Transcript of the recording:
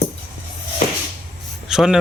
স্বর্ণের।